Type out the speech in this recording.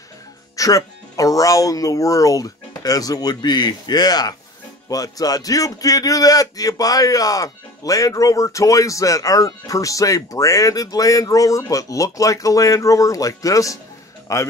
Trip around the world, as it would be. Yeah. But do you do that? Do you buy Land Rover toys that aren't per se branded Land Rover, but look like a Land Rover, like this? I